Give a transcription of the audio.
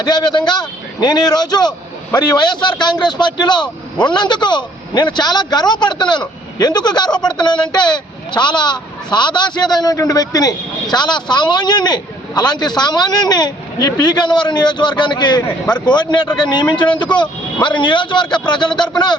అదేవిధంగా నేను ఈరోజు మరి వైఎస్ఆర్ కాంగ్రెస్ పార్టీలో ఉన్నందుకు నేను చాలా గర్వపడుతున్నాను. ఎందుకు గర్వపడుతున్నానంటే చాలా సాదాసీదైనటువంటి వ్యక్తిని, చాలా సామాన్యుణ్ణి, అలాంటి సామాన్యుణ్ణి ఈ పి గన్నవరం నియోజకవర్గానికి మరి కోఆర్డినేటర్గా నియమించినందుకు మరి నియోజకవర్గ ప్రజల తరపున.